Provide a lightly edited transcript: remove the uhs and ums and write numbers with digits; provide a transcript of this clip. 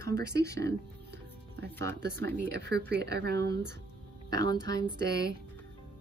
Conversation. I thought this might be appropriate around Valentine's Day.